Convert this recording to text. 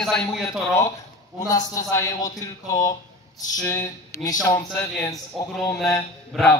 Zajmuje to rok, u nas to zajęło tylko 3 miesiące, więc ogromne brawa.